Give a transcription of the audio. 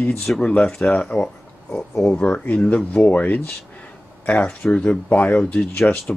Seeds that were left over in the voids after the biodigestible